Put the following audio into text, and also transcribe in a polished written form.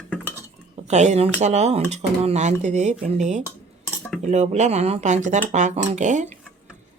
ఒక 5 నిమిషాలు ఉంచుకుందాం నానితది పిండి. ఈ లోపల మనం పంచదార పాకంకి.